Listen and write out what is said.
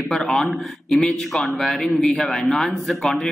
Paper on ImageCon, wherein we have enhanced the